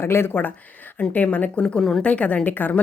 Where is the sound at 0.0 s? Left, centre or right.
Left.